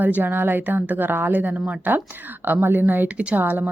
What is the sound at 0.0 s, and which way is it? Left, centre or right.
A woman's voice, right.